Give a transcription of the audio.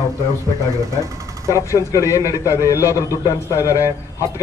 ನಾವು ತೋರಿಸ್ಬೇಕಾಗಿರುತ್ತೆ. ಕರಪ್ಷನ್ಸ್ಗಳು ಏನ್ ನಡೀತಾ ಇದೆ, ಎಲ್ಲಾದ್ರೂ ದುಡ್ಡು ಹಂಚ್ತಾ ಇದ್ದಾರೆ, 10.